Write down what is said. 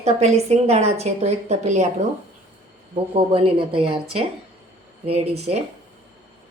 તપેલી સિંગદાણા છે તો એક તપેલી આપણો ભૂકો બનીને તૈયાર છે, રેડી છે.